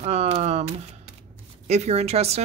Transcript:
If you're interested.